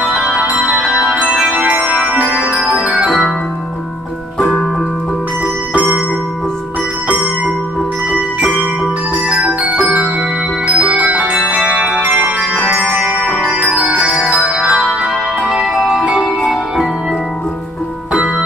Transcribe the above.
(no speech)